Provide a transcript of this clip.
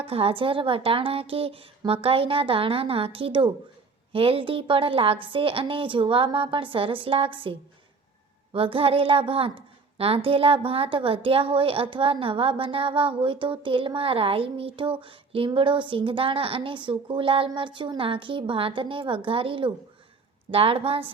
ગાજર, વટાણા કે મકાઈના દાણા નાખી દો. હેલ્ધી પણ લાગશે અને જોવામાં પણ સરસ લાગશે. વઘારેલા ભાત. રાંધેલા ભાત વધ્યા હોય અથવા નવા બનાવવા હોય તો તેલમાં રાઈ, મીઠો લીમડો, શિંગદાણા અને સૂકું લાલ મરચું નાખી ભાતને વઘારી લો. દાળ ભાત.